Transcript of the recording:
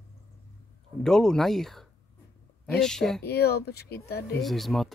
Dolů na jih. Ještě. Jo, počkej, tady. Jsi zmatený.